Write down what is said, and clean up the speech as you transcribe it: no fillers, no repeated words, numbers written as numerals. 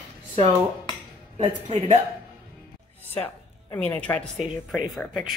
So let's plate it up. So, I mean, I tried to stage it pretty for a picture.